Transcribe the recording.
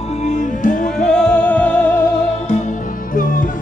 Il faut.